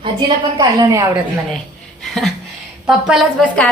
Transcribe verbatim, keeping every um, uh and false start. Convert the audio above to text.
आजीला पण कारलं नाही आवडत म्हणे, पप्पालाच बस.